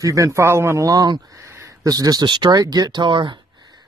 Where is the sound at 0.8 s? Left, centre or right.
Right.